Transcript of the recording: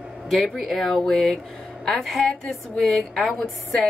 Gabrielle wig. I've had this wig, I would say,